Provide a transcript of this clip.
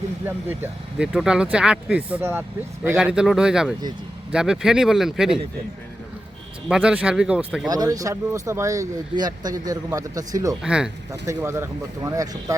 কিনছিলাম দুইটা। দিয়ে টোটাল হচ্ছে 8 piece. Total 8 piece. এই গাড়িতে লোড হয়ে যাবে? জি জি। যাবে ফেনী বললেন, ফেনী। বাজারের সার্বিক অবস্থা কি বলেন তো? বাজারের সার্বিক অবস্থা ভাই, দুই হাট থেকে যেরকম বাজারটা ছিল, তার থেকে বাজার এখন বর্তমানে এক সপ্তাহ।